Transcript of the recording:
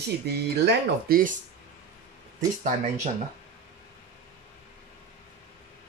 See the length of this dimension.